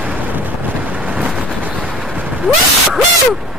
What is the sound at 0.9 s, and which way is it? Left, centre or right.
Thunder, right.